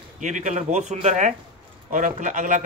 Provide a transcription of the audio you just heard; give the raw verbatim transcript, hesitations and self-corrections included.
ये भी कलर बहुत सुंदर है। और अगला अगला।